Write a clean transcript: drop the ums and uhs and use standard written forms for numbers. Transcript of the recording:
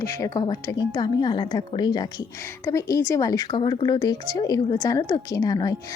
বালিশের কভারটা কিন্তু আমি আলাদা করেই রাখি। তবে এই যে বালিশ কভারগুলো দেখছো, এগুলো জানো তো কেনা নয়।